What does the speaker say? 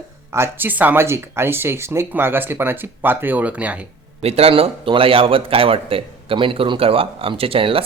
आजची सामाजिक आणि शैक्षणिक मागासलेपणाची पातळी ओळखणे आहे. मित्रांनो, तुम्हाला याबाबत काय वाटतंय कमेंट करून कळवा. आमच्या चॅनलला.